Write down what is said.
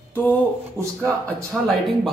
तो उसका अच्छा लाइटिंग।